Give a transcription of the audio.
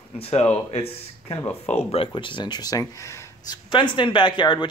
And so it's kind of a faux brick, which is interesting. It's fenced in backyard, which